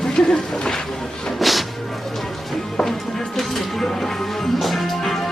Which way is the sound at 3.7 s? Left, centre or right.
Centre.